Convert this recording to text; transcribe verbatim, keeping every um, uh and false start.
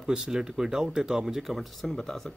आपको इससे रिलेटेड कोई डाउट है तो आप मुझे कमेंट सेक्शन में बता सकते हैं।